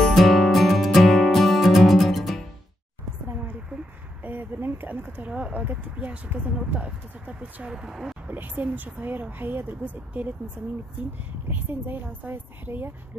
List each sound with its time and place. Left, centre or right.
0.1 s music: centre
4.2 s speech: right
7.7 s speech: centre
8.3 s a woman's voice: right